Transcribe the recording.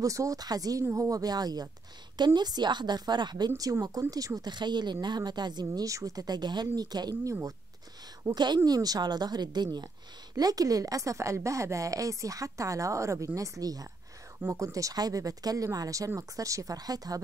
بصوت حزين وهو بيعيط: كان نفسي أحضر فرح بنتي وما كنتش متخيل إنها ما تعزمنيش وتتجاهلني كأني مت وكأني مش على ظهر الدنيا، لكن للأسف قلبها بقى قاسي حتى على أقرب الناس ليها، وما كنتش حابب أتكلم علشان ما أكسرش فرحتها.